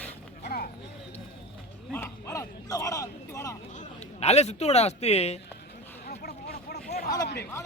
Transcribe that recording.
நல்லா சுத்து விடா சுத்து.